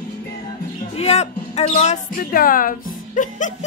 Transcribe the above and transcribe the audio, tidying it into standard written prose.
Yep, I lost the doves.